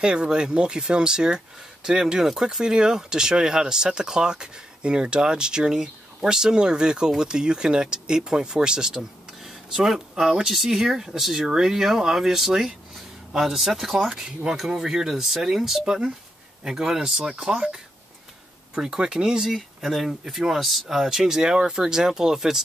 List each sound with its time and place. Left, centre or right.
0.0 s speech: centre
18.8 s speech: centre
19.5 s speech: centre